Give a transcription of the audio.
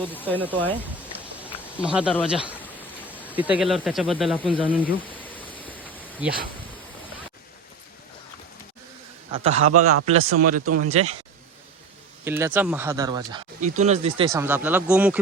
तो दिसतोय ना, तो आहे महादरवाजा. तिथं गेल्यावर त्याच्याबद्दल आपण जाणून घेऊ या. आता हा बघा, आपल्या समोर येतो म्हणजे किल्ल्याचा महादरवाजा. इथूनच दिसतंय समजा आपल्याला गोमुखी.